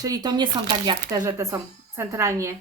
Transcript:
Czyli to nie są tak jak te, że te są centralnie.